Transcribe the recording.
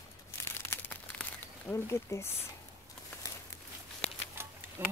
I will get this.